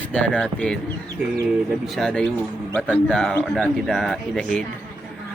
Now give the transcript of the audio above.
Isda natin, eh, nabisa na yung matanda natin na inahin.